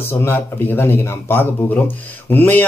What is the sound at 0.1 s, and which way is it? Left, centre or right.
Speech, left.